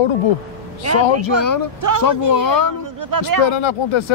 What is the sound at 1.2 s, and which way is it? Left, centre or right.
Speech, left.